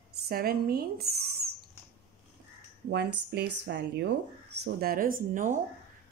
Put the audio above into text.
7 means ones place value. So there is no